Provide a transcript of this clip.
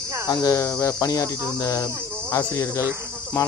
அங்கே பணியாற்றிட்டு இருந்த ஆசிரியர்கள்,